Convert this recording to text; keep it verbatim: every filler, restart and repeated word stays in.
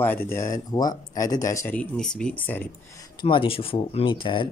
عددان هو عدد عشري نسبي سالب. ثم غادي نشوفوا مثال.